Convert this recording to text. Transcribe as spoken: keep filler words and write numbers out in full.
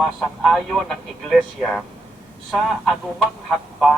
Sumasang-ayon ng Iglesia sa anumang hakbang.